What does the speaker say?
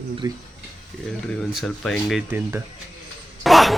ಹೇಳ್ರಿ ಹೇಳ್ರಿ ಒಂದು ಸ್ವಲ್ಪ ಹೆಂಗೈತೆ ಅಂತ.